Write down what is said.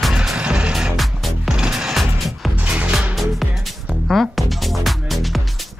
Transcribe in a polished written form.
Huh?